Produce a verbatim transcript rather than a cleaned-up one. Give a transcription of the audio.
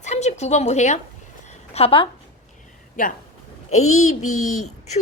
삼십구 번 보세요. 봐봐. 야, A, B, Q.